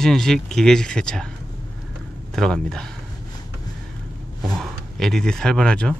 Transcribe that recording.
신식 기계식 세차 들어갑니다. 오, LED 살벌하죠?